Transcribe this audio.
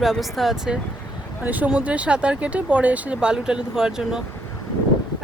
ব্যবস্থা আছে, মানে সমুদ্রের সাঁতার কেটে পরে এসে বালু টালু ধোয়ার জন্য।